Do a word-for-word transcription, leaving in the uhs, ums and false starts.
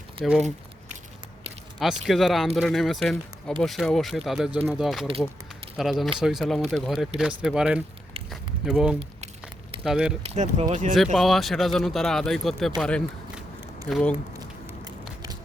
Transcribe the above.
এবং আজকে যারা আন্দোলনে নেমেছেন, অবশ্যই অবশ্যই তাদের জন্য দোয়া করব, তারা যেন সহি সালামতে ঘরে ফিরে আসতে পারেন এবং তাদের যে পাওয়া সেটা যেন তারা আদায় করতে পারেন এবং।